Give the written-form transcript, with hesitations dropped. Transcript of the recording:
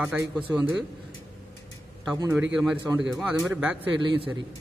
ஆகி கொசு வந்து டப்புன்னு வெடிக்கிற மாதிரி சவுண்டு கேட்கும். அதே மாதிரி பேக் சைட்லேயும் சரி.